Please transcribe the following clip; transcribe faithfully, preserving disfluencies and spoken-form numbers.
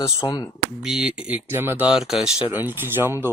Son bir ekleme daha arkadaşlar. Ön iki cam da.